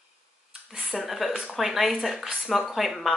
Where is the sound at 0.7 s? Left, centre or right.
Centre.